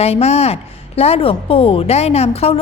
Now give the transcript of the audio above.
รมาศและหลวงปู่ได้นำเข้า